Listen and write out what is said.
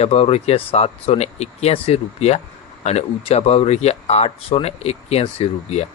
ભાવ રહ્યા 781 રૂપિયા અને ઊંચા ભાવ રહ્યા 881 રૂપિયા.